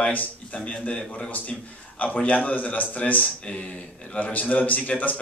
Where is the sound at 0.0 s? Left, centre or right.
Left.